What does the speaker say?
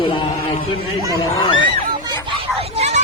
ลาเอาขึ้นให้คนละรอบ